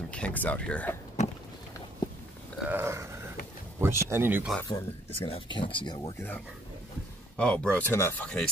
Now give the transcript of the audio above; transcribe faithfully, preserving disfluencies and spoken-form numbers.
Some kinks out here. Uh, which any new platform is gonna have kinks. You gotta work it out. Oh, bro, turn that fucking A